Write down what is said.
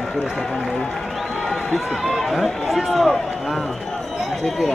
Puro está jugando ahí. ¿Ah? Ah, así que.